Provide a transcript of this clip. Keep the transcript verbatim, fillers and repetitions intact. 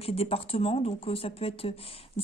Les départements, donc euh, ça peut être une